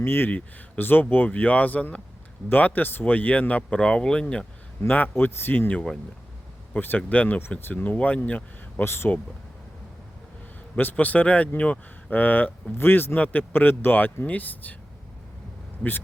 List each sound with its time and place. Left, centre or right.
0.0 s speech: left
0.3 s speech: left
4.8 s speech: left
8.8 s speech: left
10.8 s speech: left